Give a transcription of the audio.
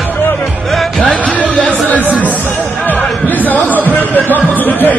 Thank you, Your Excellencies. Please, I want to bring the couple to the cake.